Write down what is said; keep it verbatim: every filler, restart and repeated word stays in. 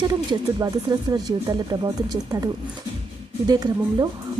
సంచారం చేస్తూ ద్వాదశ రాశి వారి జీవితాన్ని ప్రభావితం చేస్తాడు. ఇదే క్రమంలో.